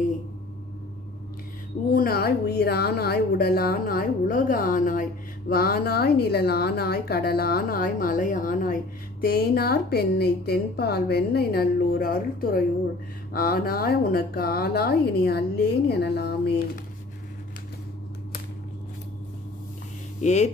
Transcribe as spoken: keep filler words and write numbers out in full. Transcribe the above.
ஊனாய் உயிரானாய் உடலானாய் உலகானாய் வானாய் நிழலானாய் கடலானாய் மலையானாய் தேனார் பெண்ணை தென்பால் வெண்ணை நல்லூர் அருள்துறையூர் ஆனாய் உனக்கு ஆளாய் இனி அல்லேன் எனலாமே. ஏ.